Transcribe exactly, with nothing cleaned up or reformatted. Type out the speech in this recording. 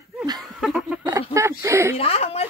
Mira, Samuel.